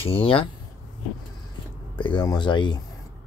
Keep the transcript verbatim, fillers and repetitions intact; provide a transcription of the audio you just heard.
Pegamos aí.